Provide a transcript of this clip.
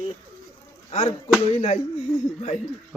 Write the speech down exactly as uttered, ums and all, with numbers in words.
আর কোনোই নাই ভাই।